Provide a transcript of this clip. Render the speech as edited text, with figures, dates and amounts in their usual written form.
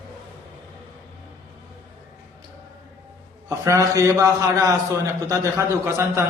আপনারা কে বা কারা আছইন, একটু তা দেখা দেউক্কা চাইন।